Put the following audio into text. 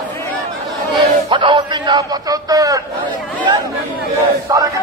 হটাও না বাঁচাও।